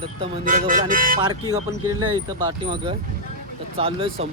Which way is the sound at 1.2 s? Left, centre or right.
Centre.